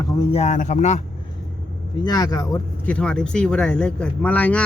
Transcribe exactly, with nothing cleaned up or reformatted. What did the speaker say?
ของวิญญานะครับเนาะ วิญญาก็อดคิดฮอด FC บ่ได้เลยเกิดมารายงาน